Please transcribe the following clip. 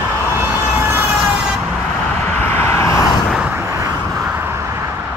(no speech)